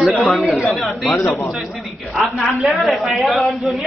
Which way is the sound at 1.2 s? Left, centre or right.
Left.